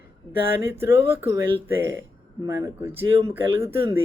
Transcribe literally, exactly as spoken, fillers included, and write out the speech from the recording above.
దాని త్రోవకు వెళ్తే మనకు జీవం కలుగుతుంది.